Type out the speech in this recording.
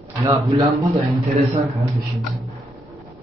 Ya bu lamba da enteresan kardeşim.